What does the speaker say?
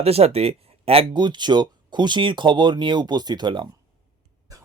সাথে সাথে একগুচ্ছ খুশির খবর নিয়ে উপস্থিত হলাম।